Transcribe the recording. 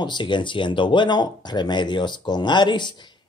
Siguen siendo buenos. Remedios con Aris.